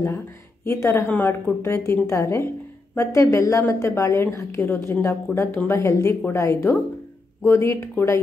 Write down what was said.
ಈ ತರಹ ಮಾಡಿಕೊಟ್ರೆ ತಿಂತಾರೆ. ಮತ್ತು ಬೆಲ್ಲ ಮತ್ತು ಬಾಳೆಹಣ್ಣು ಹಾಕಿರೋದ್ರಿಂದ ಕೂಡ ತುಂಬ ಹೆಲ್ದಿ ಕೂಡ ಇದು. ಗೋಧಿ ಹಿಟ್ಟು ಕೂಡ.